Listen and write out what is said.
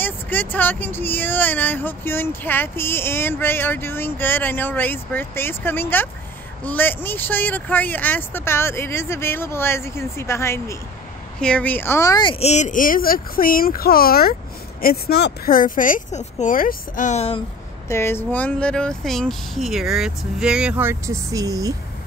It's good talking to you, and I hope you and Kathy and Ray are doing good. I know Ray's birthday is coming up. Let me show you the car you asked about. It is available, as you can see behind me. Here we are. It is a clean car. It's not perfect, of course. There is one little thing here. It's very hard to see.